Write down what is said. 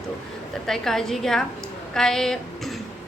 तर ताई, काळजी घ्या. काय.